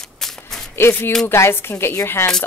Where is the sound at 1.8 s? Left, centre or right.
Left.